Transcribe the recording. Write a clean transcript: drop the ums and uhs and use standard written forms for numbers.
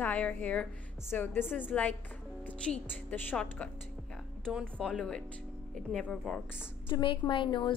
Entire hair. So this is like the cheat, the shortcut. Yeah, don't follow it. It never works. To make my nose